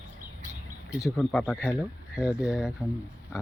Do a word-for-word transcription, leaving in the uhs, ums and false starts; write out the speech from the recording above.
কিছুক্ষণ পাতা খেলো, খেয়ে দিয়ে এখন।